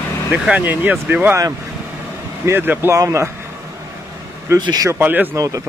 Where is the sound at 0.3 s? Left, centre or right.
Right.